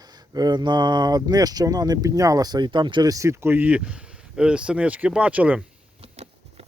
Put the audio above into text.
На днище, вона не піднялася, і там через сітку її синички бачили.